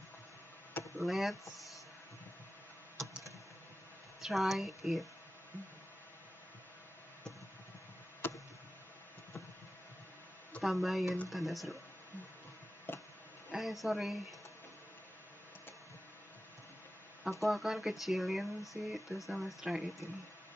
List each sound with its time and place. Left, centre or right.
0.9 s speech: centre
4.2 s speech: centre
8.2 s a sound: left
10.6 s speech: centre
12.9 s a sound: left
13.5 s a woman's voice: centre
17.2 s speech: centre